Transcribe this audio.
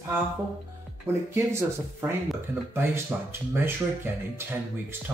Powerful? Well, it gives us a framework and a baseline to measure again in 10 weeks' time.